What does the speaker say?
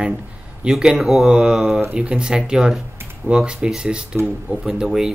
And you can set your workspaces to open the way.